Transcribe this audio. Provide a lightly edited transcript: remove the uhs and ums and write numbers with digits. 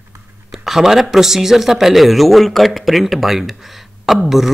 हमारा प्रोसीजर था पहले role cut print bind. अब।